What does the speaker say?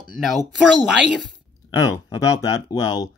No. For life? Oh, about that, well,